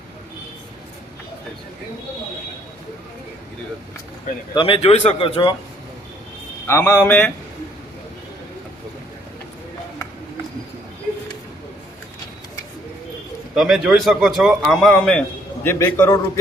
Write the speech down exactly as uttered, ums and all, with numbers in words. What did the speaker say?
તમે જોઈ શકો છો, આમાં અમે તમે જોઈ શકો છો, આમાં અમે જે બે કરોડ રૂપિયા.